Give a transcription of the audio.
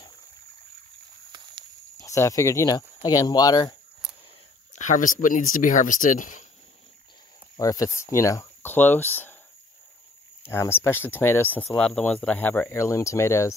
So I figured, you know, again, water, harvest what needs to be harvested, or if it's, you know, close, especially tomatoes, since a lot of the ones that I have are heirloom tomatoes.